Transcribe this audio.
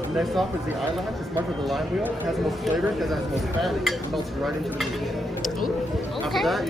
Next off is the eyelash. It's marked with the lime wheel. It has the most flavor because it has the most fat. It melts right into the meat. Ooh, okay. After that, you